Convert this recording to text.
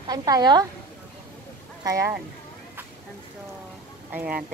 Kain tayo? Ayan. Ayan.